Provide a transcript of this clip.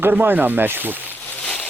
Kırmayla meşgul.